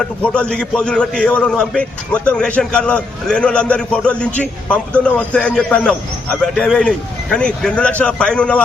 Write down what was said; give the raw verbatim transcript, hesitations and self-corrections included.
ఫోటోలు దిగి పోజులు పెట్టి ఎవరు పంపి మొత్తం రేషన్ కార్డులో లేని వాళ్ళందరికీ ఫోటోలు దించి పంపుతున్నాం, వస్తాయని చెప్పి అన్నావు. అవి అటే పోయినాయి. కానీ రెండు లక్షల పైన ఉన్న.